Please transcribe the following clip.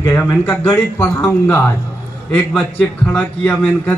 गया, मैंने कहा गणित पढ़ाऊंगा आज। एक बच्चे खड़ा किया, मैंने कहा।